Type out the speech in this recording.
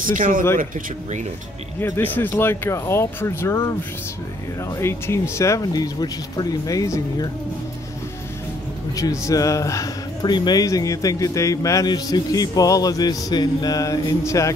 This is kind of like what I pictured Reno to be. Yeah, this is like all preserved, you know, 1870s, which is pretty amazing here. Which is pretty amazing. You think that they managed to keep all of this intact.